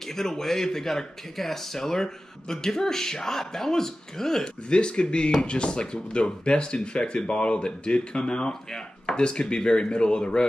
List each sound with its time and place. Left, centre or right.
0.1 s speech: centre
4.6 s speech: left